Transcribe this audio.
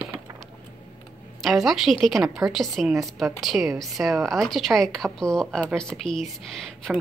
I was actually thinking of purchasing this book too, so I like to try a couple of recipes from